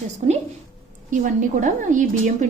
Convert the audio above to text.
చేసుకుని ఇవన్నీ కూడా ఈ బియ్యం పిండి.